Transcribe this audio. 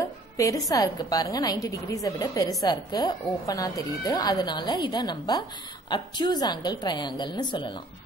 பெருசா இருக்கு பாருங்க, 90 டிகிரிஸை விட பெருசா இருக்கு, ஓப்பனா தெரியுது. அதனால இதை நம்ம அப்டியூஸ் ஆங்கிள் ட்ரையாங்கிள்னு சொல்லலாம்.